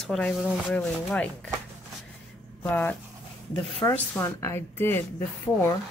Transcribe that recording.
What I don't really like. But the first one I did before.